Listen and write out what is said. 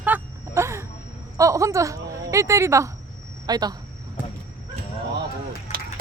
어, 혼자 1대1이다. 아니다. 아, 뭐.